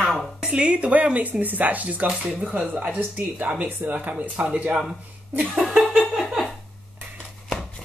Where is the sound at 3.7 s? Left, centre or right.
Right.